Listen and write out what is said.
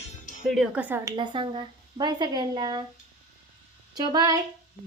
Video कसा वाटला सांगा. बाय सगळ्यांना. चो बाय.